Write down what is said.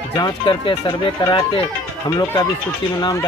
जांच करके सर्वे करा के हम लोग का भी सूची में नाम।